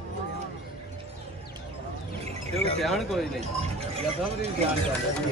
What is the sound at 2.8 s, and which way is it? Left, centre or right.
Speech, centre.